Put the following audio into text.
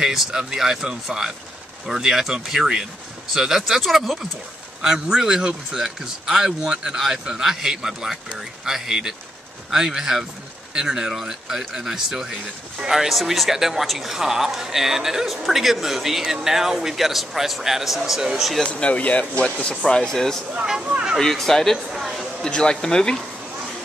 Taste of the iPhone 5, or the iPhone period. So that's what I'm hoping for. I'm really hoping for that because I want an iPhone. I hate my BlackBerry. I hate it. I don't even have internet on it, and I still hate it. All right, so we just got done watching Hop, and it was a pretty good movie, and now we've got a surprise for Addison, so she doesn't know yet what the surprise is. Are you excited? Did you like the movie?